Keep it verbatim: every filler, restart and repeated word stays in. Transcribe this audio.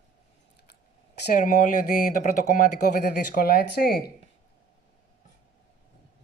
Ξέρουμε όλοι ότι το πρώτο κομμάτι κόβεται δύσκολα, έτσι.